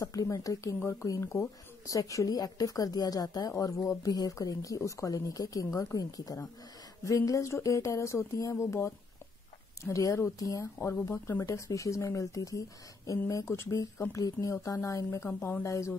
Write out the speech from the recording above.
Supplementary king और queen को sexually active कर दिया जाता है और वो अब बिहेव करेंगी उस कॉलोनी के किंग और क्वीन की तरह। विंगलेस जो ए टेरेस होती हैं वो बहुत रेयर होती हैं और वो बहुत प्रिमिटिव स्पीशीज में मिलती थी। इनमें कुछ भी कंप्लीट नहीं होता, ना इनमें कंपाउंड आइज।